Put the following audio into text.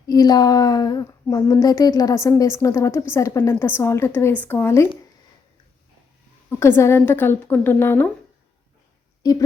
ఇలా ముందైతే ఇట్లా రసం వేసుకున్న తర్వాత ఇప్పుడు సరిపడినంత సాల్ట్ అయితే వేసుకోవాలి. ఒకసారి అంతా కలుపుకుంటున్నాను. ఇప్పుడు.